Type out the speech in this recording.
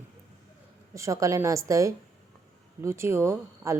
সকালে নাস্তায় লুচি ও আলু।